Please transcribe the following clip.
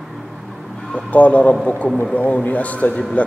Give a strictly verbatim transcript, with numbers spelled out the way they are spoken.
Wa qala rabbukum ud'uni astajib lakum.